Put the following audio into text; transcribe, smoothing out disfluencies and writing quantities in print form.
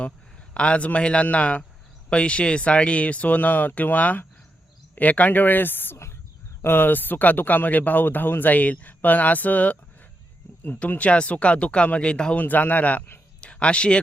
आज महिलांना पैसे, साडी, सोनं किंवा एखाद्या वेळेस सुखादुखामध्ये भाऊ धावून जाईल, पण असं तुमच्या सुखादुखामध्ये धावून जाणारा अशी एक.